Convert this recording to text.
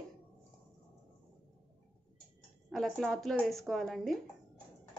అలా క్లాత్లో వేసుకోవాలండి.